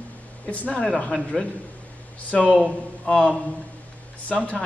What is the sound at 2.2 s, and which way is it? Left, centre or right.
A man's voice, left.